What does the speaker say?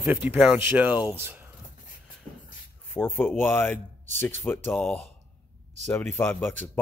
50-pound shelves, 4 foot wide, 6 foot tall, 75 bucks a